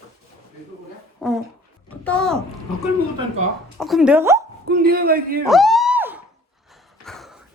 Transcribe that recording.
어. 갔다. 아까 먹었다니까. 아, 그럼 내가 가? 그럼 네가 가야지.